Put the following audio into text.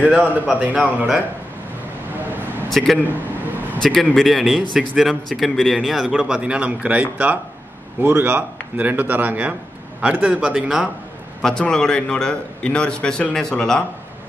இதுதான் வந்து பார்த்தீங்கன்னா அவங்களோட chicken biryani, 6 dirham chicken biryani. அது கூட பார்த்தீங்கன்னா நமக்கு ரைத்தா, ஊறுகாய் இந்த ரெண்டும் தராங்க. அடுத்தது பார்த்தீங்கன்னா பச்சை மிளகோட இன்னொரு ஸ்பெஷல்னே சொல்லலாம்.